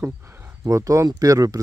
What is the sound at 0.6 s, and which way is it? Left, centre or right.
Speech, right.